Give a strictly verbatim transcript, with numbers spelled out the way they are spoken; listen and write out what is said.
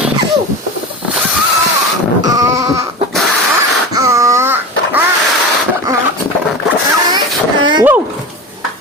Wow!